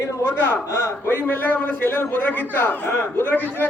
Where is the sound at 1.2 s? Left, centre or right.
Left.